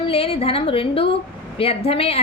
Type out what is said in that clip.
లేని ధనం రెండూ వ్యర్థమే.